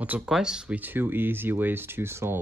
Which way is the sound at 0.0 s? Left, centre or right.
Centre.